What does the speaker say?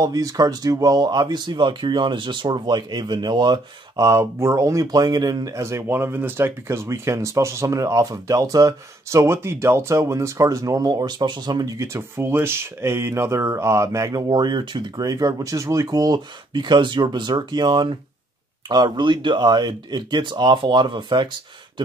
All these cards do well. Obviously, Valkyrion is just sort of like a vanilla. We're only playing it in as a one of in this deck because we can special summon it off of Delta. So with the Delta, when this card is normal or special summoned, you get to Foolish another Magna Warrior to the graveyard, which is really cool because your Berserkion really it gets off a lot of effects.